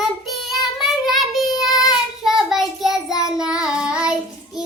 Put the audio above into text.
আমার রাবিয়া সবাইকে জানাই।